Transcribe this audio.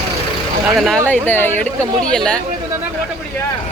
அதனால் இதை எடுக்க முடியலை.